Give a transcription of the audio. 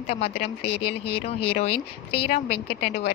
Madhuram serial hero heroine Sriram Venkat and.